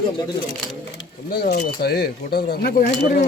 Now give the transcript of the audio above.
ఉన్నాయి కావాలి సాయి ఫోటోగ్రాఫర్.